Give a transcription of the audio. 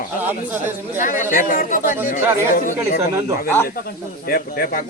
Sir, ಹೇಳ್ತೀನಿ ಕೇಳಿ sir ನಂದು. ಟೇಪ್.